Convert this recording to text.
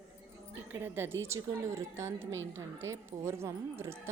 ఇక్కడ దధీచికుండ వృత్తాంతం ఏంటంటే, పూర్వం.